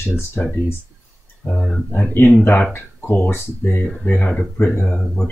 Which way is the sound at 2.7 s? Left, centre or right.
Left.